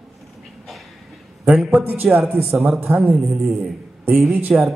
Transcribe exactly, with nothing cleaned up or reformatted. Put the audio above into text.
गणपतीची आरती समर्थांनी लिहिली आहे, देवीची आरती.